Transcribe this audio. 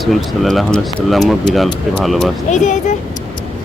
রাসূল সাল্লাল্লাহু আলাইহি সাল্লামও বিড়ালকে ভালোবাসতেন। এই যে।